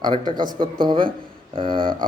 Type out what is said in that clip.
আরেকটা কাজ করতে হবে।